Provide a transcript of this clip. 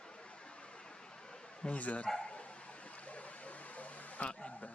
Mizar A i B.